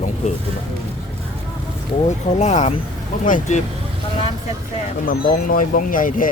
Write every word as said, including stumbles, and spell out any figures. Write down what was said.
ลองเผือกคุณเนาะ โอ้ยข้าวหลามไม่ ข้าวหลามแซ่บ มันมาบ้องน้อยบ้องใหญ่แท้